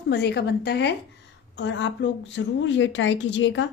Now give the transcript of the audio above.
मज़े का बनता है और आप लोग ज़रूर ये ट्राई कीजिएगा।